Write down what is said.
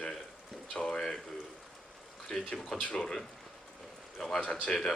저의 그 creative control을 영화 자체에 대한.